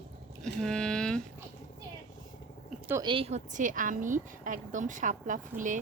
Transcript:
তো এই হচ্ছে আমি একদম শাপলা ফুলে।